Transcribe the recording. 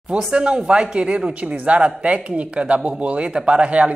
Você não vai querer utilizar a técnica da borboleta para realizar